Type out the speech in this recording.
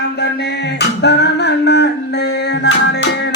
தன்னே தனநன்னே நானே.